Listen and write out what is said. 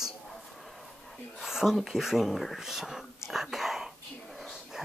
Funky fingers. Okay.